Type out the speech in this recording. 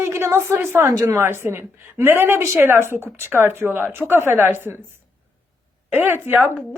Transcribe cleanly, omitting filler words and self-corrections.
İlgili nasıl bir sancın var senin? Nerene bir şeyler sokup çıkartıyorlar? Çok affedersiniz. Evet ya.